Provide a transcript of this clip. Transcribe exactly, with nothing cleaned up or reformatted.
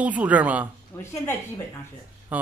都住这儿吗？我现在基本上是。